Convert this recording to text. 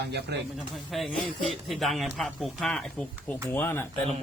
ยาเพรก มันจะแพร่ไงที่ดังไงพระผูกผ้าไอ้ผูกหัวน่ะแต่หลวง